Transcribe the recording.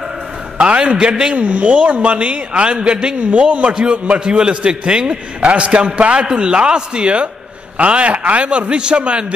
I'm getting more money, I'm getting more materialistic thing as compared to last year. I'm a richer man.